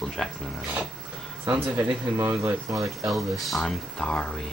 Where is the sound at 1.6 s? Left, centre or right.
Right.